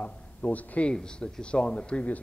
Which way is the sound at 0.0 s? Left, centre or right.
Left.